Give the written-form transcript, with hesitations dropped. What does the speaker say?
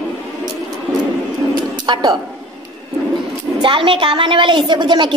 पाटो। जाल में काम आने वाले हिस्से को मैं।